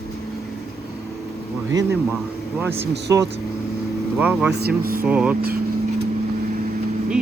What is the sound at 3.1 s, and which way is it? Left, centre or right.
Speech, centre.